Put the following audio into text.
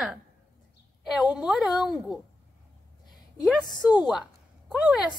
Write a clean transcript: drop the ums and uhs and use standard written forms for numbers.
É o morango. E a sua? Qual é a